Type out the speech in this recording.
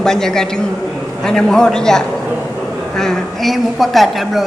Ban jaga teungeut. Hana meuho tajak. Ha, mupakat tabloe.